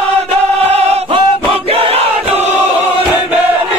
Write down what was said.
دا، مکیا نور میری۔